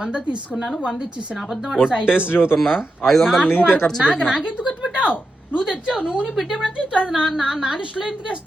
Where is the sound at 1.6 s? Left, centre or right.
Centre.